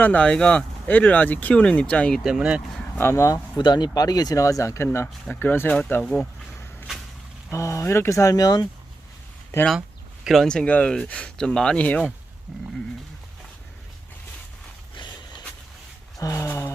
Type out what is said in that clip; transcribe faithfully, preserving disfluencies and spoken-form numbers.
나이가 애를 아직 키우는 입장이기 때문에 아마 부단히 빠르게 지나가지 않겠나 그런 생각도 하고, 아, 이렇게 살면 되나? 그런 생각을 좀 많이 해요. 음. 아...